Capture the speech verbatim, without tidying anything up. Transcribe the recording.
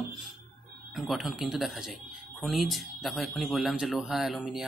গঠন কিন্তু দেখা যায়। খনিজ দেখো, এখনই বললাম যে লোহা, অ্যালুমিনিয়াম।